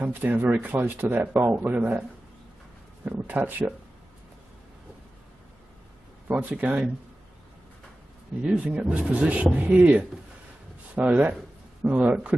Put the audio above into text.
Comes down very close to that bolt. Look at that. It will touch it. Once again, you're using it in this position here, so that, although it could